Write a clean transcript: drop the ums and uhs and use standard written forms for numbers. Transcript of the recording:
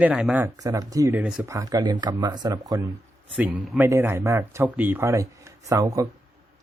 ได้ร้ายมากสำหรับที่อยู่ในเรือนสุภากับเรือนกัมมะสำหรับคนสิงห์ไม่ได้ร้ายมากโชคดีเพราะอะไรเสาก็